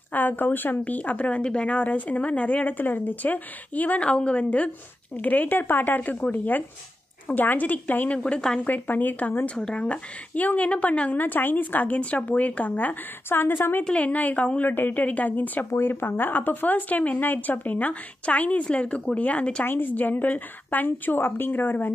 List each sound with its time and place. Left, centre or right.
0.1 s a woman's voice: left
9.6 s a woman's voice: centre
13.3 s a woman's voice: left
13.9 s a woman's voice: left
14.7 s a woman's voice: left
15.7 s speech: left
19.6 s speech: left